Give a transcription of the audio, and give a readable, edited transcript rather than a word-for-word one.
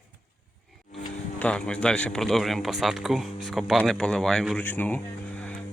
Так, ось далі продовжуємо посадку. Скопали, поливаємо вручну.